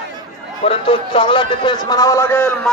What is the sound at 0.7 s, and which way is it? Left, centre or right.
A man's voice, left.